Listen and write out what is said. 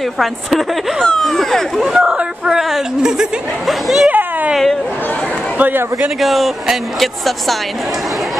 New friends today. More friends! Yay! But yeah, we're gonna go and get stuff signed.